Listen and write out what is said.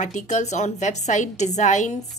Articles on website designs.